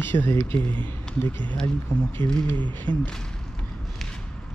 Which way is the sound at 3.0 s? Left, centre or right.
Centre.